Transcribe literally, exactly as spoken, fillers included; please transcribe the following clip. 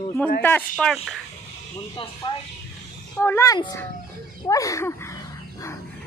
Montas Park. Montas Park. Oh, Lance. Wala.